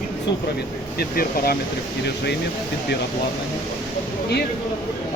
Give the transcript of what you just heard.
Супровід, підбір параметрів і режимів, підбір обладнання. І